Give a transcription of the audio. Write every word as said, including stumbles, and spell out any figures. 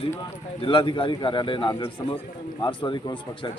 जिल्हाधिकारी कार्यालय नांदेडसमोर मार्क्सवादी कम्युनिस्ट पक्षाचे.